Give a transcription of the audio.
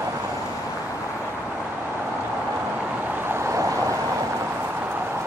(no speech)